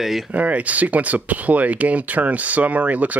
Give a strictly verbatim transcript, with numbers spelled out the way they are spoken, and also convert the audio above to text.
All right, sequence of play, game turn summary. Looks like